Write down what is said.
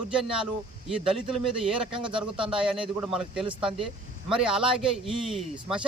దౌర్జన్యాలు ఈ దళితుల మీద ఏ రకంగా జరుగుతున్నాయి అనేది కూడా మనకు తెలుస్తుంది. మరి అలాగే ఈ శ్మశాన.